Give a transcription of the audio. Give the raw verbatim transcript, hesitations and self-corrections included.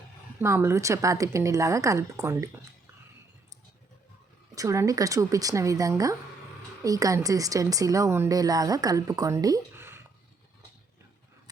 మామూలుగా చపాతీ పిండిలాగా కలుపుకోండి. చూడండి, ఇక్కడ చూపించిన విధంగా ఈ కన్సిస్టెన్సీలో ఉండేలాగా కలుపుకోండి.